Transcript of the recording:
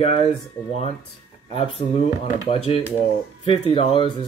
Guys want Absolute on a budget? Well, $50 is